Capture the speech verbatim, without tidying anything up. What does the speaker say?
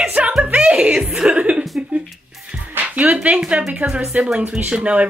Shot the face! You would think that because we're siblings, we should know everything.